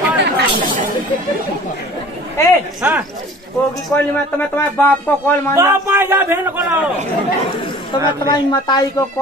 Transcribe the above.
ए, हाँ। कोकी कॉल नहीं, तुम्हें तुम्हारे बाप को कॉल मान। बाप आए जा बहन को लाओ। तुम्हें तुम्हारी मताई को।